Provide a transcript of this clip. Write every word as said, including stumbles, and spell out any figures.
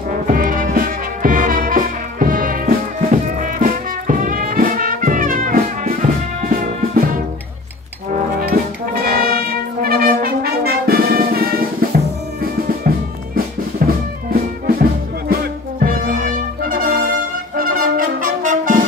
(no speech)